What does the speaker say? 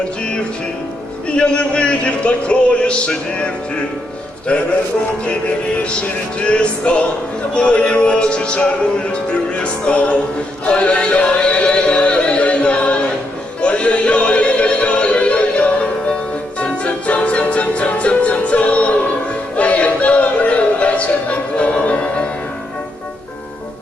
Дівки, я не видів такої ще дівки. В тебе руки біліші від тіста, твої очі чарують півміста. Ай-яй-яй-яй-яй-яй-яй, ай-яй-яй-яй-яй-яй-яй. Цьом-цьом-цьом-цьом-цьом-цьом-цьом-цьом, ой, як добре увечір на двох.